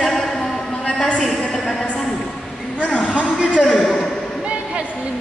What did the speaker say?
Dapat mengatasi keterbatasannya. 인간은 한계잖아요. Man has